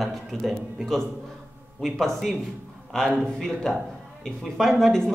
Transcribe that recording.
To them, because we perceive and filter. If we find that is